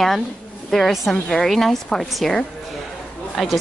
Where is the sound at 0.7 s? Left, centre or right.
Centre.